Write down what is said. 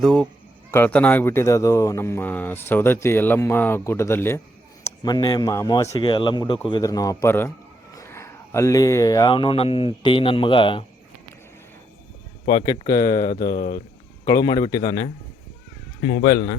ಅದು ಕಳ್ತನ ಆಗಿಬಿಟ್ಟಿದೆ. ಅದು ನಮ್ಮ ಸವದತ್ತಿ ಯಲ್ಲಮ್ಮ ಗುಡ್ಡದಲ್ಲಿ. ಮೊನ್ನೆ ಅಮಾವಾಸ್ಯೆಗೆ ಯಲ್ಲಮ್ಮ ಗುಡ್ಡಕ್ಕೆ ಹೋಗಿದ್ರು ನಮ್ಮ ಅಪ್ಪಾರು. ಅಲ್ಲಿ ಯಾವನೋ ನನ್ನ ಮಗ ಪಾಕೆಟ್ ಅದು ಕಳುವು ಮಾಡಿಬಿಟ್ಟಿದ್ದಾನೆ ಮೊಬೈಲ್ನ.